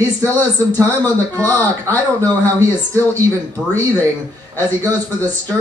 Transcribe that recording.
He still has some time on the clock. I don't know how he is still even breathing as he goes for the stern.